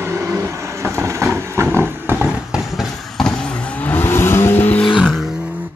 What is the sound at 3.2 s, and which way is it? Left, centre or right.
Vehicle, centre.